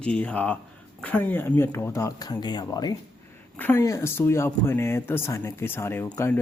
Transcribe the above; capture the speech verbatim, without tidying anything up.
ကြီးတွေဟာထရမ့်ရဲ့အမျက်ဒေါသခံခဲ့ရပါတယ်။ထရမ့်ရဲ့အစိုးရအဖွဲ့နဲ့သက်ဆိုင်တဲ့ကိစ္စတွေကိုကိုင်တွယ်။